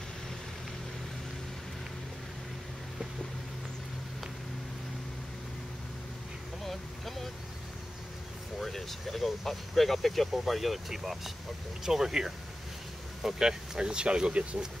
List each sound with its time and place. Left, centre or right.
6.6 s vehicle: centre
8.5 s speech: centre; by 14.7 s right